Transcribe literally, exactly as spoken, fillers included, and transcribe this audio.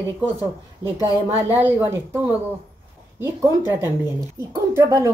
De coso, le cae mal algo al estómago. Y es contra también. Y contra para los